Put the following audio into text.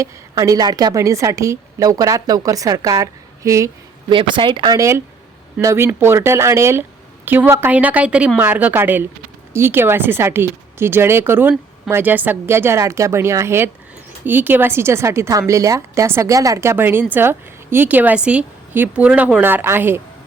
आणि लाडक्या बहिणींसाठी लवकरात लवकर सरकार ही वेबसाईट आणेल, नवीन पोर्टल आणेल किंवा काही ना काहीतरी मार्ग काढेल eKYCसाठी, की जेणेकरून माझ्या सगळ्या ज्या लाडक्या बहिणी आहेत eKYCच्यासाठी थांबलेल्या, त्या सगळ्या लाडक्या बहिणींचं eKYC ही पूर्ण होणार आहे.